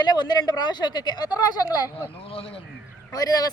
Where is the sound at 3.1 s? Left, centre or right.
Left.